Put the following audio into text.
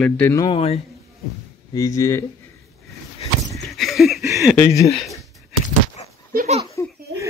Day নয়। এই যে, এই যে।